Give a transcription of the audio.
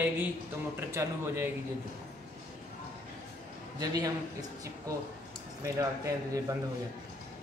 तो मोटर चालू हो जाएगी। ये देखो, जब भी हम इस चिप को इसमें डालते हैं तो ये बंद हो जाती है।